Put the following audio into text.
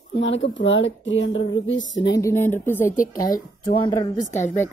మనకు product 300 rupees, 99 rupees అయితే cash, 200 rupees cash back.